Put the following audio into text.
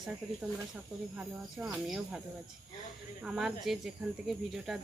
আশা করি তোমরা সকলেই ভালো আছো, আমিও ভালো আছি। আমার যে যেখান থেকে ভিডিওটা।